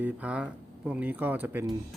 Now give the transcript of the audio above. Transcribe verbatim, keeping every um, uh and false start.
พระพวกนี้ก็จะเป็น